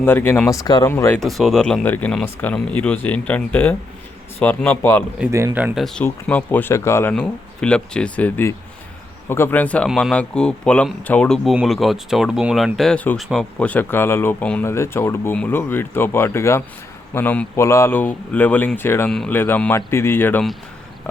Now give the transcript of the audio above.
అందరికీ నమస్కారం. రైతు సోదరులందరికీ నమస్కారం. ఈరోజు ఏంటంటే స్వర్ణపాల్, ఇదేంటంటే సూక్ష్మ పోషకాలను ఫిలప్ చేసేది. ఒక ఫ్రెండ్స్, మనకు పొలం చౌడు భూములు కావచ్చు. చౌడు భూములు అంటే సూక్ష్మ పోషకాల లోపం ఉన్నదే చౌడు భూములు. వీటితో పాటుగా మనం పొలాలు లెవెలింగ్ చేయడం లేదా మట్టి తీయడం,